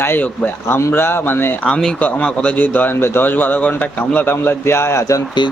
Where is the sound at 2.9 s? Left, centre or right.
Left.